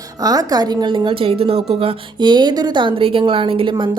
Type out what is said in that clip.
ആ കാര്യങ്ങൾ നിങ്ങൾ ചെയ്തു നോക്കുക. ഏതൊരു താന്ത്രികങ്ങളാണെങ്കിലും.